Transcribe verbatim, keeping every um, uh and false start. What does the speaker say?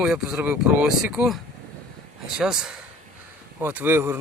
Я зробив просіку. А зараз от вигорну.